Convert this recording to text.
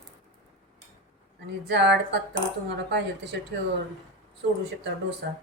आणि जाड पातळ तुम्हाला पाहिजे तसे सोडू शकता डोसा.